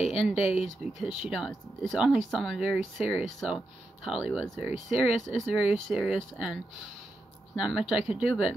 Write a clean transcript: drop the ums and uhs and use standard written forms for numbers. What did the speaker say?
In days, because she don't, it's only someone very serious. So Holly was very serious, is very serious, and there's not much I could do, but.